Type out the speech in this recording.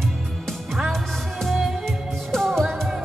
당신을 좋아해.